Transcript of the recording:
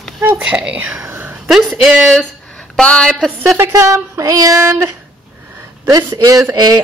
Okay, this is by Pacifica, and this is a